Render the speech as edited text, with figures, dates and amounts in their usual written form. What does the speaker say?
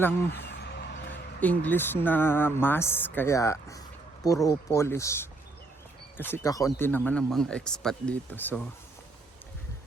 Walang English na mass, kaya puro Polish. Kasi kakaunti naman ang mga expat dito. So,